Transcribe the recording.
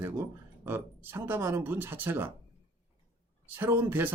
되고 상담하는 분 자체가 새로운 대상.